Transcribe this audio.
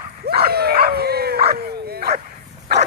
Yeah.